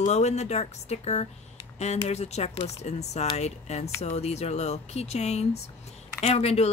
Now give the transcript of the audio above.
Glow-in-the-dark sticker, and there's a checklist inside. And so these are little keychains. And we're going to do a